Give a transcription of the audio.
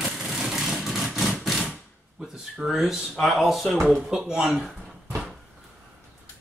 with the screws. I also will put one